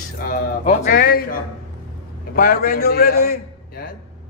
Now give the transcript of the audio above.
Okay. Fire when you're ready. Yan.